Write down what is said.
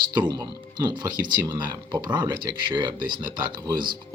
Струмом. Ну, фахівці мене поправлять, якщо я десь не так.